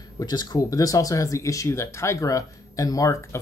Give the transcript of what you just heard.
which is cool. But this also has the issue that Tygra and Mark of